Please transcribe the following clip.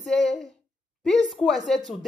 Say P Square say today.